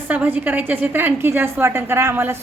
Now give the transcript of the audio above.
रस्सा भाजी करायची असेल तर आणखी जास्त वाटण करा. आम्हाला.